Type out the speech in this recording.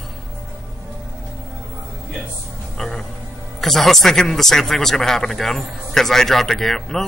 Yes. Okay. Because I was thinking the same thing was going to happen again. Because I dropped a game. No,